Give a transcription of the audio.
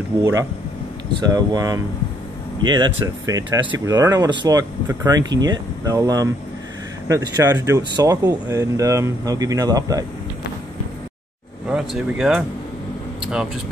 Water. So yeah, that's a fantastic result. I don't know what it's like for cranking yet. I'll let this charger do its cycle, and I'll give you another update. Alright, so here we go. I've just